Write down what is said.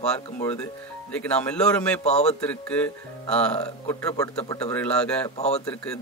பார்க்கும்பொழுது இன்றைக்கு நாம் எல்லோருமே பாவத்திற்கு குற்றப்படுத்தப்பட்டவர்களாக, பாவத்திற்கு